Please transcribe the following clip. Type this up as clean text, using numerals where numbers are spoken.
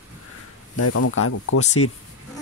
Đây có một cái của Cosin.